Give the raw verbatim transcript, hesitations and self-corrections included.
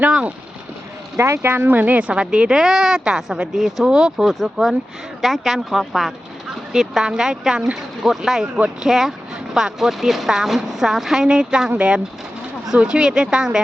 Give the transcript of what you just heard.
น้อง ยายจันมือนี่สวัสดีเด้อจ้าสวัสดีทุกผู้ทุกคนยายจันขอฝาก ติดตามยายจันกดไลค์กดแชร์ฝากกดติดตามสาวไทยในต่างแดน สู่ชีวิตในต่างแดน。